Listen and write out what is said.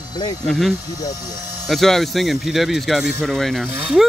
Blake PW. That's what I was thinking. PW's got to be put away now. Woo!